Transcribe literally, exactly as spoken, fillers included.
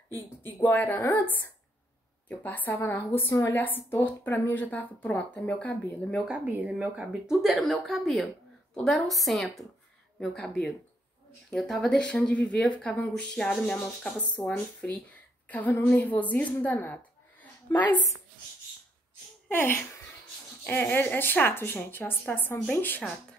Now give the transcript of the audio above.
igual era antes, que eu passava na rua, se um olhasse torto pra mim, eu já tava pronto, é meu cabelo, é meu cabelo, é meu cabelo. Tudo era meu cabelo, tudo era o centro, meu cabelo. Eu tava deixando de viver, eu ficava angustiada, minha mão ficava suando frio, ficava num nervosismo danado. Mas, é, é, é, é chato, gente, é uma situação bem chata.